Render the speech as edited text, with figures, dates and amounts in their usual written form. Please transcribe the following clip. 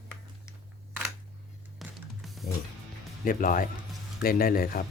นี่เรียบร้อยเล่นได้เลยครับ